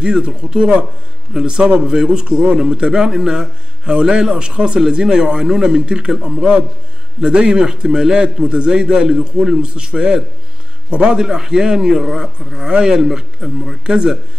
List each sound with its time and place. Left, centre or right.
0.0 s a man's voice: right
13.8 s a man's voice: right